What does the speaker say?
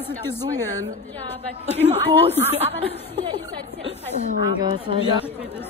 Hat gesungen. Ja, weil im Bus. Aber nicht hier, ihr seid hier. Oh mein Gott, Alter.